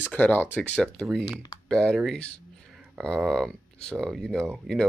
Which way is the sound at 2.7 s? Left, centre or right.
Centre.